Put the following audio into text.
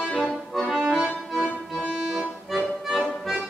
(no speech)